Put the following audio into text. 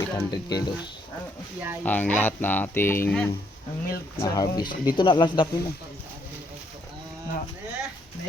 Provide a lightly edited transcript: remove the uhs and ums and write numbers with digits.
800 kilos. Ang lahat na ating Ang milk na harvest. Dito na lang sa dapin na.